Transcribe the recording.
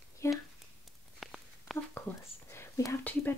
Yeah, of course. We have two